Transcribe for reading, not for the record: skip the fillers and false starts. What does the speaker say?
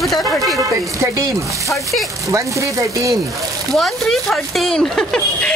30 rupees. 13. 30. 1 3 13. 1 3 13.